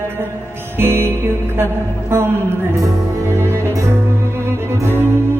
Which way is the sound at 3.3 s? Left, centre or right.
Right.